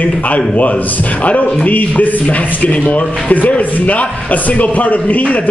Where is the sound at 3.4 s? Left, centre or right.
Left.